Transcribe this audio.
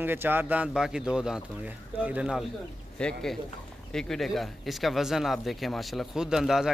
होंगे चार दांत, बाकी दो दांत होंगे। इधर नाल फेंक के एक का इसका वज़न आप देखें माशाल्लाह, खुद अंदाज़ा।